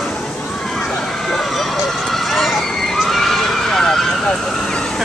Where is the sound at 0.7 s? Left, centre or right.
Centre.